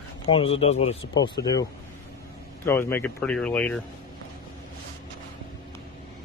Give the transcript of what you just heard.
As long as it does what it's supposed to do. You can always make it prettier later.